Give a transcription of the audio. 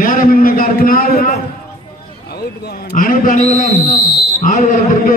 நேரமின்மை காரணத்தினால் அனைத்து அணிகளும் ஆடுகளத்திற்கு.